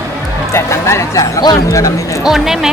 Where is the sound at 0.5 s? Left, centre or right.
Left.